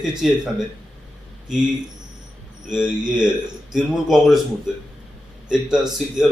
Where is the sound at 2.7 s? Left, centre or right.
Centre.